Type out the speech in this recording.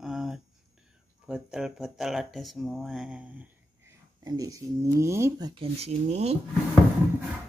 Botol-botol ada semua. Dan di sini bagian sini.